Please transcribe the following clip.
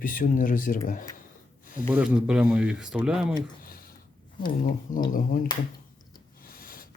Пісюн не розірве. Обережно зберемо і вставляємо їх. Ну, легонько.